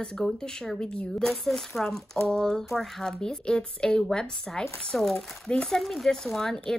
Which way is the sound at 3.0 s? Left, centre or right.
Centre.